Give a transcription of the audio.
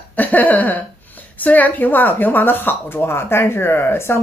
虽然平房有平房的好处哈，但是相。